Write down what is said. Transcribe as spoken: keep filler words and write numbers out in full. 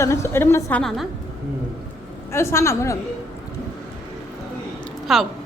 এটা মানে ছানা না? ছানা মনে হয়। খাও।